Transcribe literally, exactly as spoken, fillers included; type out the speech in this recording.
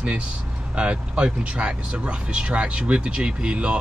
Business, uh, open track, it's the roughest track, you're with the G P lot.